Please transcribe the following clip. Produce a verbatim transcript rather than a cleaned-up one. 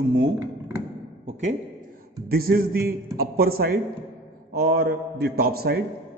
Move. Okay, this is the upper side or the top side.